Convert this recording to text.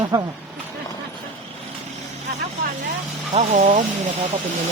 พักผ่อนแล้ว ครับผมนี่นะครับก็เป็นบรรย